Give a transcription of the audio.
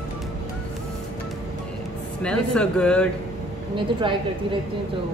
It smells so good. मैं तो try करती रहती हूँ तो।